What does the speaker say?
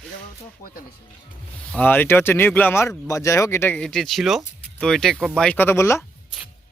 এটা বলবো তোমার 45,000। আর এটা হচ্ছে নিউ গ্ল্যামার, বা যাই হোক, এটি ছিল। তো এটা বাইক কত বললা?